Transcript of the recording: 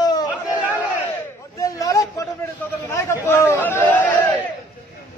వర్ధిల్లాలి కోటంరెడ్డి సోదరుల నాయకత్వం.